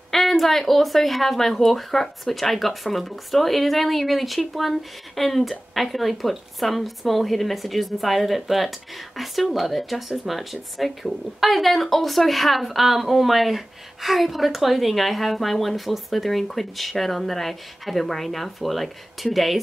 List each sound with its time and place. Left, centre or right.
0.1 s speech: centre